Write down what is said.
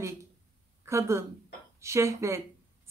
Kadın, şehvet,